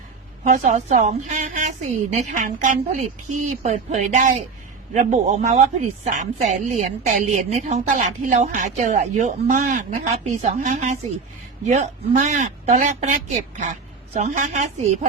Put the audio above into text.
พศ 2554 ในฐานการผลิตที่เปิดเผยได้ระบุออกมาว่าผลิต 300,000 เหรียญแต่เหรียญในท้องตลาดที่เราหาเจอเยอะมากนะคะ ปี 2554 เยอะมาก ตอนแรกป้าเก็บค่ะ 2554พอ